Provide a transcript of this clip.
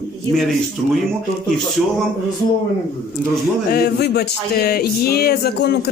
Ми реєструємо і все вам Розмови не буде. Розмови не буде. Вибачте, є закон.